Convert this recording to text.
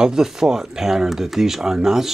Of the thought pattern that these are not